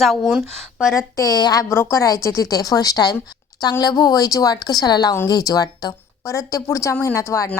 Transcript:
जाऊन परत ते ॲब्रो करायचे तिथे फर्स्ट टाईम. चांगल्या भोवईची वाट कशाला लावून घ्यायची वाटतं, परत ते पुढच्या महिन्यात वाढणार.